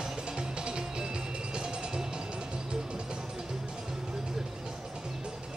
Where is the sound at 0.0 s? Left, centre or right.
Right.